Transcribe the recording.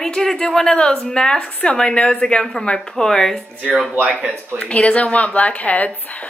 I need you to do one of those masks on my nose again for my pores. 0 blackheads, please. He doesn't want blackheads.